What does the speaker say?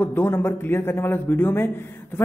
2 number clear करने वाला इस वीडियो में। तो।